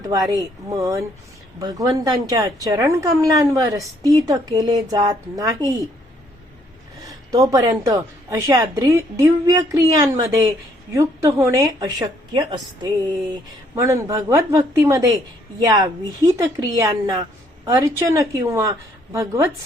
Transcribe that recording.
द्वारे मन भगवंतांच्या चरणकमलांवर स्थित केले जात नाही, तोपर्यंत अशा दिव्य क्रियांमध्ये युक्त होणे अशक्य असते. म्हणून भगवत भक्तीमध्ये या विहित क्रियांना अर्चन किंवा भगवत.